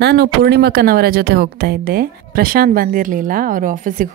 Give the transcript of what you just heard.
ನಾನು ಪೂರ್ಣಿಮಕ್ಕನವರ ಜೊತೆ ಹೋಗ್ತಾ ಇದ್ದೆ. ಪ್ರಶಾಂತ್ ಬಂದಿರಲಿಲ್ಲ, ಅವರು ಆಫೀಸಿಗೆ.